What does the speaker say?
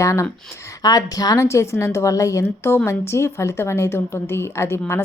ఆ ధ్యానం చేసినందువల్ల ఎంతో మంచి ఫలితం అనేది ఉంటుంది. అది మన.